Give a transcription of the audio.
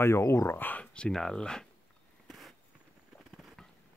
Ajoura sinällä.